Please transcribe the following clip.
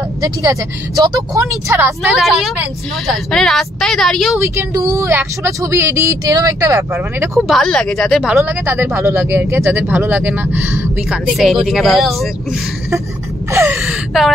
যে ঠিক আছে, যতক্ষণ ইচ্ছা রাস্তায় দাঁড়িয়ে, মানে রাস্তায় দাঁড়িয়েও we can do 100টা ছবি এডিট, এরকম একটা ব্যাপার। মানে এটা খুব ভালো লাগে, যাদের ভালো লাগে তাদের ভালো লাগে আর কি, আর যাদের ভালো লাগে না, we can't say anything about. তো আমরা।